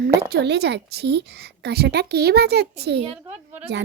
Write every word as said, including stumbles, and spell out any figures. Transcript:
আমরা চলে যাচ্ছি। কাঁসাটা কে বাজাচ্ছে?